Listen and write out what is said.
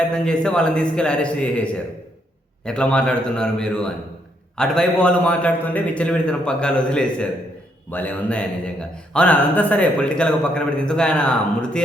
ప్రయత్నం చేస్తే వాళ్ళని తీసుకెళ్ళి అరెస్ట్ చేసేసారు. ఎట్లా మాట్లాడుతున్నారు మీరు అని. అటువైపు వాళ్ళు మాట్లాడుతుంటే విచ్చలవిడితనం పగ్గాలు వదిలేశారు. భలే ఉందా నిజంగా. అవును, అదంతా సరే పొలిటికల్గా పక్కన పెడితే ఎందుకు ఆయన మృతి.